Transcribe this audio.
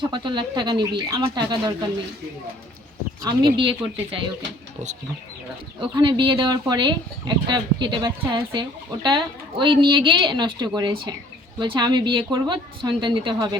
কত লাখ টাকা নিবি, আমার টাকা দরকার নেই, আমি বিয়ে করতে চাই ওকে। ওখানে বিয়ে দেওয়ার পরে একটা পেটে বাচ্চা আছে, ওটা ওই নিয়ে গিয়ে নষ্ট করেছে। বলছে আমি বিয়ে করব, সন্তান দিতে হবে।